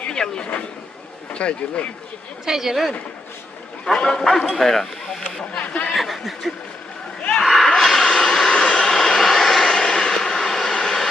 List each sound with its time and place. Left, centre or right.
0.1 s speech: left
2.5 s speech: centre
3.9 s speech: left
4.4 s speech: centre
5.5 s a sound: left
6.0 s a sound: centre
7.8 s vehicle: centre
8.5 s vehicle: left
9.0 s vehicle: centre
9.6 s vehicle: centre